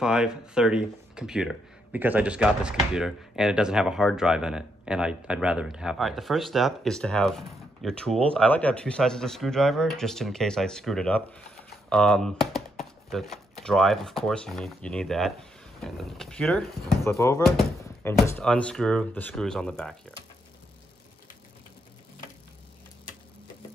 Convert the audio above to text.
530 computer, because I just got this computer and it doesn't have a hard drive in it, and I'd rather it have. All right, the first step is to have your tools. I like to have two sizes of screwdriver just in case I screwed it up. The drive, of course, you need that. And then the computer, flip over and just unscrew the screws on the back here.